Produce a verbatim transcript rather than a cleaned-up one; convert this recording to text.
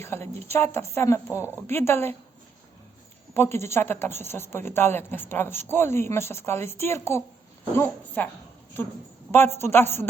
Їхали дівчата, все, ми пообідали. Поки дівчата там щось розповідали, як в них справи в школі, ми ще склали стірку. Ну, все. Тут бац, туди-сюди.